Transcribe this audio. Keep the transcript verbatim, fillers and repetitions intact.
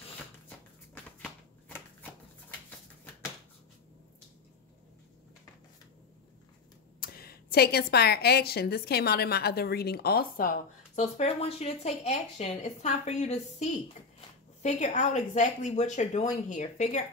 Take inspired action. This came out in my other reading also. So Spirit wants you to take action. It's time for you to seek. Figure out exactly what you're doing here. Figure